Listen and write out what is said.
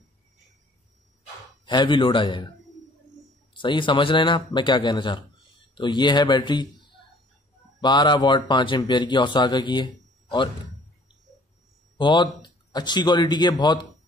Heavy load आ जाएगा। सही समझ रहे हैं ना आप मैं क्या कहना चाह रहा हूँ। तो ये है battery 12 what 5 ampere की, ओसाका की है और बहुत अच्छी क्वालिटी की है, बहुत।